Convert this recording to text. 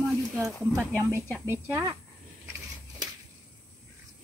Juga tempat yang becak-becak.